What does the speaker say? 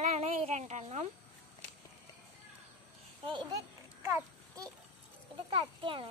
ആണ് ഈ രണ്ടെണ്ണം. ഇത് കത്തിയാണ്.